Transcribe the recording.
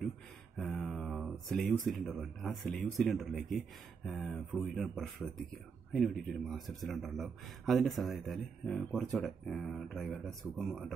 Slave സിലിണ്ടറുണ്ട്. ആ slave സിലിണ്ടറിലേക്ക് fluid pressure എത്തിക്കുക. അതിന് വേണ്ടിയിട്ടൊരു മാസ്റ്റർ സിലിണ്ടർ ഉണ്ടാവും. അതിന്റെ സഹായത്താൽ കുറച്ചുകൂടെ ഡ്രൈവറുടെ സുഖം.